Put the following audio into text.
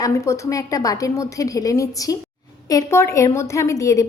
আমি প্রথমে একটা বাটির মধ্যে ঢেলে নিচ্ছি। এরপর এর মধ্যে আমি দিয়ে দেব।